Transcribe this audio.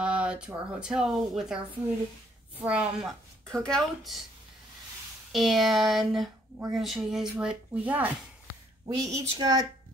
To our hotel with our food from Cookout, and we're gonna show you guys what we got. We each got